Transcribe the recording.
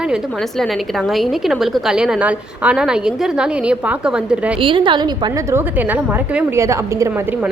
வந்து மனசுல நினைக்கிறாங்க, இன்னைக்கு நம்மளுக்கு கல்யாண நாள், ஆனா நான் எங்க இருந்தாலும் என்னைய பார்க்க வந்துடுறேன், இருந்தாலும் நீ பண்ண துரோகத்தை என்னால மறக்கவே முடியாது அப்படிங்கிற மாதிரி.